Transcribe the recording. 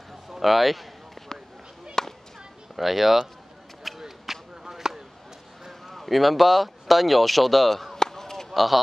Alright, right here. Remember, turn your shoulder.